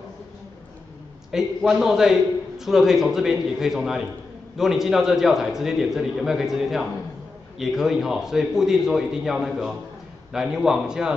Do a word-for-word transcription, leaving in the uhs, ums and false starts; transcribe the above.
哎，OneNote 在除了可以从这边，也可以从哪里？如果你进到这个教材，直接点这里，有没有可以直接跳？也可以哈，所以不一定说一定要那个哦。来，你往下。